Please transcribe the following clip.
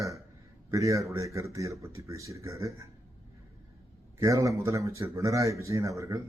பெரியாருடைய கருத்தியலை பற்றி பேசியிருக்காரு. கேரள முதலமைச்சர் பினராயி விஜயன் அவர்கள்.